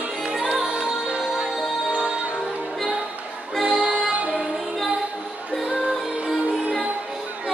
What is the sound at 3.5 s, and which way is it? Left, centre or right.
Music, centre.